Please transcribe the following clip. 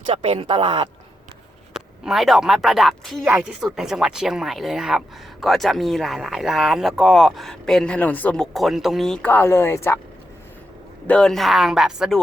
จะเป็นตลาด ไม้ดอกไม้ประดับที่ใหญ่ที่สุดในจังหวัดเชียงใหม่เลยนะครับ ก็จะมีหลายๆร้านแล้วก็เป็นถนนส่วนบุคคลตรงนี้ก็เลยจะ เดินทางแบบสะดวก